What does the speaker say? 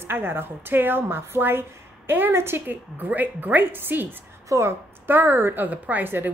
I got a hotel, my flight, and a ticket, great, great seats for a third of the price that it